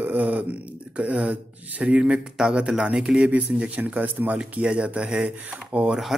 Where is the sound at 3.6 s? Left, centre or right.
Right.